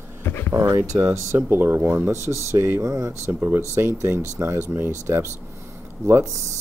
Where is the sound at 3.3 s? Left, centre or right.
Right.